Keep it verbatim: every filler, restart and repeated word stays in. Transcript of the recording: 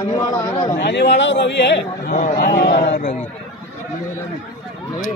आने वाला रवि है। रवि।